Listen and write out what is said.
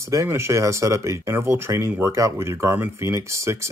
Today I'm going to show you how to set up an interval training workout with your Garmin Fenix 6